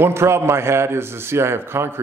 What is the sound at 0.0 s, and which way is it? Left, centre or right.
A man's voice, right.